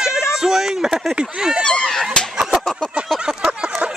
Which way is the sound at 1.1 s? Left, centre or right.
Centre.